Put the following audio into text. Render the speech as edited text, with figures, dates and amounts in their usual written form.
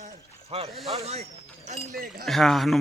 हाँ।